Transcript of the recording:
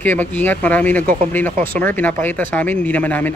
Kaya mag-ingat, marami nagko-complain na customer, pinapakita sa amin, hindi naman namin.